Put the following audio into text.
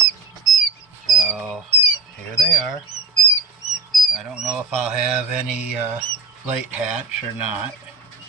So here they are. I don't know if I'll have any late hatch or not.